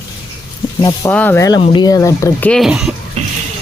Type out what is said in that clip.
என்னப்பா வேலை முடியாதாட்டிருக்கே.